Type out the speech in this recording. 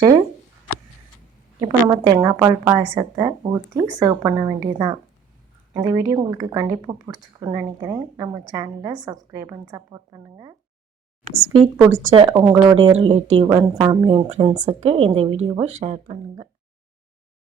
இப்போ நம்ம தேங்காய் பால் பாயசத்தை ஊற்றி சர்வ் பண்ண வேண்டியதுதான். இந்த வீடியோ உங்களுக்கு கண்டிப்பாக பிடிச்சிருக்குன்னு நினைக்கிறேன். நம்ம சேனலை subscribe and support பண்ணுங்கள். ஸ்வீட் பிடிச்ச உங்களுடைய relative and family and ஃப்ரெண்ட்ஸுக்கு இந்த வீடியோவை ஷேர் பண்ணுங்கள்.